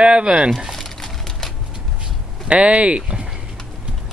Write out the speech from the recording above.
7, 8.